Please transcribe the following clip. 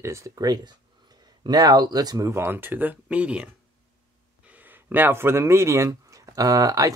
is the greatest. Now let's move on to the median. Now for the median, I